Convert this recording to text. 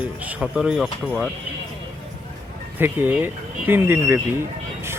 17ই October থেকে 3 দিন ব্যাপী।